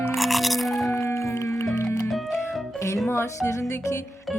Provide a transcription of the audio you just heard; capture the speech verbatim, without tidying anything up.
Hmm. Elma ağaçlarındaki